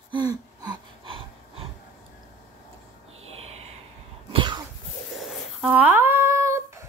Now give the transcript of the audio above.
Yeah. Up.